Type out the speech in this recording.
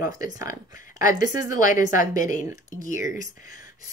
Off this time. This is the lightest I've been in years.